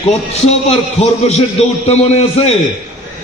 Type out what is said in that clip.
কচ্ছপ আর খরগোশের দৌড়টা মনে আছে?